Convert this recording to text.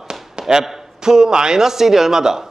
F-1이 얼마다?